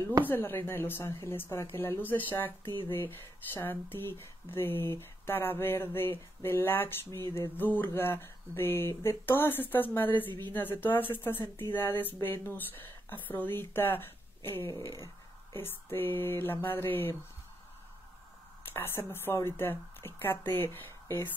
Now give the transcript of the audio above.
Luz de la Reina de los Ángeles, para que la luz de Shakti, de Shanti, de Tara Verde, de Lakshmi, de Durga, de todas estas madres divinas, de todas estas entidades, Venus, Afrodita, la madre, se me fue ahorita, Hecate,